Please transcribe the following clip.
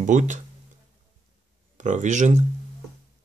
Boot, provision.